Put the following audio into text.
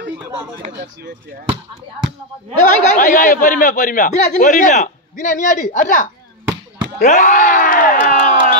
டேய் வாங்க வாங்க பொறுமையா பொறுமையா பொறுமையா. தினா நீ அடி அட்ரா.